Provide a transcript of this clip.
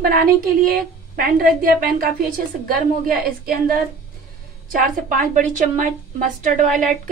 बनाने के लिए पैन रख दिया, पैन काफी अच्छे से गर्म हो गया। इसके अंदर 4 से 5 बड़ी चम्मच mustard oil add.